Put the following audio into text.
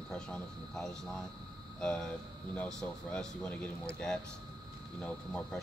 Pressure on them from the college line. So for us, we want to get in more gaps, put more pressure.